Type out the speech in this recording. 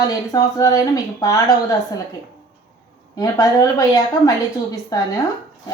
ఎన్ని సంవత్సరాలైనా మీకు పాడవదు అసలుకి. నేను 10 రోజులు పోయాక మళ్ళీ చూపిస్తాను.